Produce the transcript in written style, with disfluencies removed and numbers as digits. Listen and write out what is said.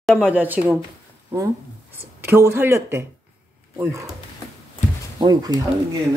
자마자 지금 응? 겨우 살렸대. 어휴, 어이구야.